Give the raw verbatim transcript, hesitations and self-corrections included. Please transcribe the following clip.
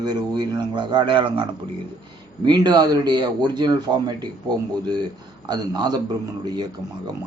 வேறு உயிரினங்களாக அடையாளம் காணப்படுகிறது. மீண்டும் அதனுடைய ஒரிஜினல் ஃபார்மேட்டுக்கு போகும்போது அது நாதபிரம்மனுடைய இயக்கமாக மாறும்.